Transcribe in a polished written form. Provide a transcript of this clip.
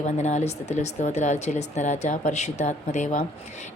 వందనాలు, స్తుతులు, స్తోత్రాలు చెల్లిస్తున్న రాజా. పరిశుద్ధాత్మదేవ.